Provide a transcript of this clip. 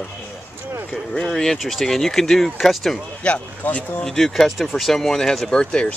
Okay, very interesting. And you can do custom. Yeah, custom. You do custom for someone that has a birthday or